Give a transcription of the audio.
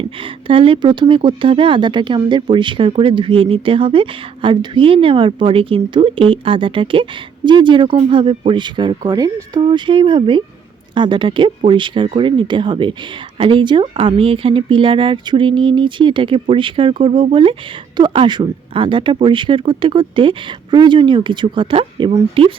তাহলে প্রথমে করতে হবে আদাটাকে আমাদের পরিষ্কার করে ধুয়ে নিতে হবে। আর ধুয়ে নেওয়ার পরে কিন্তু এই আদাটাকে যে যেরকমভাবে পরিষ্কার করেন তো সেইভাবেই আদাটাকে পরিষ্কার করে নিতে হবে। আর এই যে আমি এখানে পিলার আর ছুরি নিয়ে নিয়েছি, এটাকে পরিষ্কার করব বলে। তো আসুন আদাটা পরিষ্কার করতে করতে প্রয়োজনীয় কিছু কথা এবং টিপস।